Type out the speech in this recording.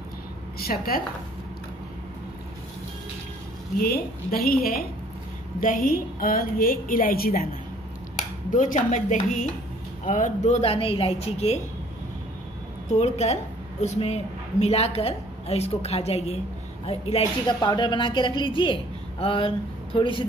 शक्कर, ये दही है, दही और ये इलायची दाना, 2 चम्मच दही और 2 दाने इलायची के तोड़कर उसमें मिलाकर और इसको खा जाइए। और इलायची का पाउडर बना के रख लीजिए और थोड़ी सी।